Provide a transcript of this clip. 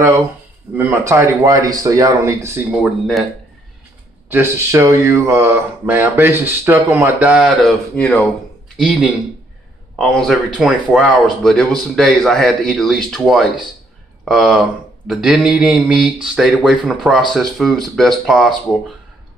I'm in my tidy whitey, so y'all don't need to see more than that. Just to show you, man, I basically stuck on my diet of, you know, eating almost every 24 hours, but it was some days I had to eat at least twice. I didn't eat any meat, stayed away from the processed foods the best possible.